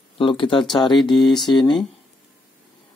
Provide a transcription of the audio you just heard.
Lalu kita cari di sini.